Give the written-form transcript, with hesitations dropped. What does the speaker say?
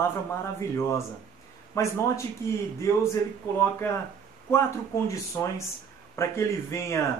Maravilhosa. Mas note que Deus ele coloca quatro condições para que ele venha.